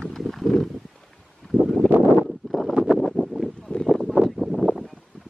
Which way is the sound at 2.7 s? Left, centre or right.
Right.